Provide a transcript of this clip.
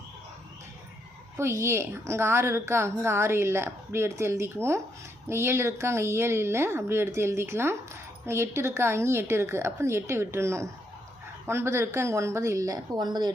இப்போ ஏ அங்கே 6 இருக்கா? இங்கே 6 இல்லை, அப்படி எடுத்து எழுதிக்குவோம். இங்கே 7 இருக்கா? அங்கே 7 இல்லை, அப்படி எடுத்து எழுதிக்கலாம். இங்கே 8 இருக்கா? இங்கேயும் 8 இருக்குது. அப்போ இந்த 8 விட்டுடணும். 9 இருக்கா? இங்கே 9 இல்லை, இப்போ 9.